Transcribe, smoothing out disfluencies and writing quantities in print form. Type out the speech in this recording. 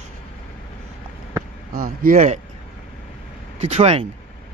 Hear it. The train.